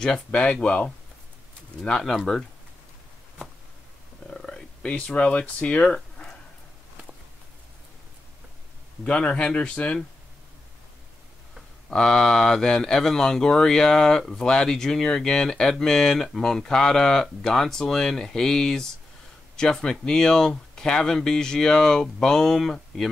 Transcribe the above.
Jeff Bagwell, not numbered. All right, base relics here. Gunnar Henderson. Then Evan Longoria, Vladdy Jr. again, Edman, Moncada, Gonsolin, Hayes, Jeff McNeil, Cavan Biggio, Bohm,